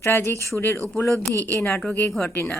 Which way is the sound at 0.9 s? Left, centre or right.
Left.